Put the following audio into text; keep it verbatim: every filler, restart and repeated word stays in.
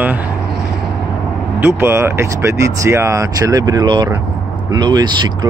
După expediția celebrilor Lewis și Clark.